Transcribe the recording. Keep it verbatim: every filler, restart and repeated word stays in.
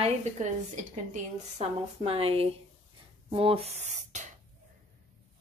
Because it contains some of my most